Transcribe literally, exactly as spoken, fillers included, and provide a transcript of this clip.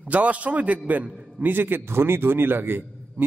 যাওয়ার সময় দেখবেন নিজেকে ধনী ধনী লাগে।